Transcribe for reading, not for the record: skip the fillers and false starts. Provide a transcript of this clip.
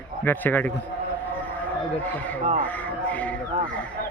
घरच्या गाडी कोण?